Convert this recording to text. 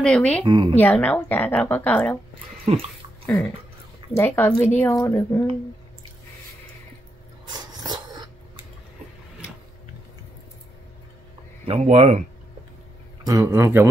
Đều biết. Ừ. Vợ nấu chả đâu có coi đâu. Ừ. Để coi video được. Nóng quá rồi. Ừ, ừ,